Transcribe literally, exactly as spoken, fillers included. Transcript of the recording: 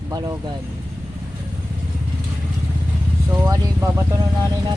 Balogan. So, adi, babato na nanay.